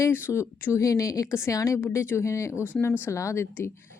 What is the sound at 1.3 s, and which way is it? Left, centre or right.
Speech, left.